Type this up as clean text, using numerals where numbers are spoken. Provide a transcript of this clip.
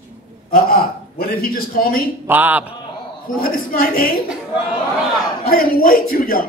What did he just call me? Bob. What is my name? I am way too young.